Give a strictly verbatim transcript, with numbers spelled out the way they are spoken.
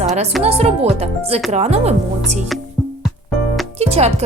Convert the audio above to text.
Зараз у нас робота з екраном емоцій. Дівчатка.